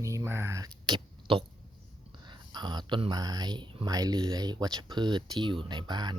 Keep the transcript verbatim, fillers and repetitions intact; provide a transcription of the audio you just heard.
นี้มาเก็บตก ต้นไม้ไม้เลื้อยวัชพืชที่อยู่ในบ้าน